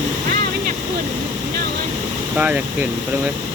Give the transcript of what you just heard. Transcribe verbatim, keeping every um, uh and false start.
ป้ามันอยากขึ้นพี่น้องเอ้ย ป้าจะขึ้นไปเลยเว้ย